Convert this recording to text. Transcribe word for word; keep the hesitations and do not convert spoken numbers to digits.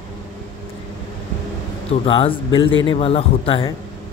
तो राज बिल देने वाला होता है।